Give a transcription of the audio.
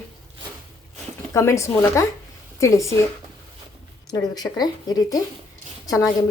Comments ಮೂಲಕ ತಿಳಿಸಿ. ನೋಡಿ ವೀಕ್ಷಕರೇ, ಈ ರೀತಿ ಚೆನ್ನಾಗಿ.